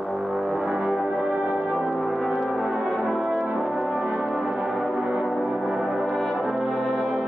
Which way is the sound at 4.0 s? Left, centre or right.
Centre.